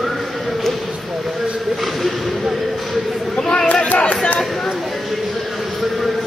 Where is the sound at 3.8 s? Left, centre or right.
Left.